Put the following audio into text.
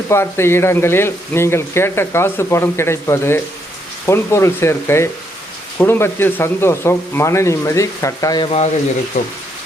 பார்த்த இடங்களில் நீங்கள் கேட்ட காசு பணம் கிடைப்பது, பொன்பொருள் சேர்க்கை, குடும்பத்தில் சந்தோஷம், மன நிம்மதி கட்டாயமாக இருக்கும்.